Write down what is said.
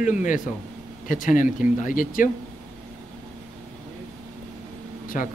흐른 물에서 데쳐내면 됩니다. 알겠죠? 자,